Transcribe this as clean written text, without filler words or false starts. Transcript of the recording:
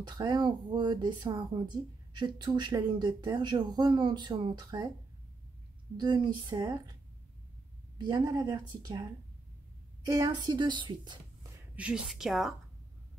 Trait, on redescend arrondi, je touche la ligne de terre, je remonte sur mon trait, demi-cercle, bien à la verticale, et ainsi de suite, jusqu'à